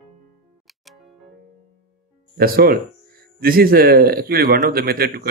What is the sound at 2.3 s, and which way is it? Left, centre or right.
Speech, right.